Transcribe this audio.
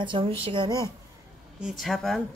점심시간에 이 자반.